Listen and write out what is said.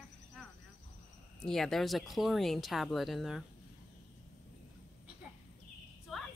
I don't know. Yeah, there's a chlorine tablet in there. So I'm